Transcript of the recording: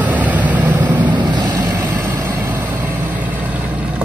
(no speech)